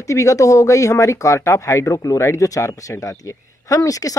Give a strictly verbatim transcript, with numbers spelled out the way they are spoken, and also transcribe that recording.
बीघा तो हो गई हमारी कार्टाप हाइड्रोक्लोराइड जो चार परसेंट आती है। हम इसके साथ।